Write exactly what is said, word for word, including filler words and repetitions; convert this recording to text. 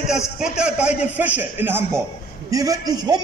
Das Butter bei den Fische in Hamburg. Hier wird nicht rum.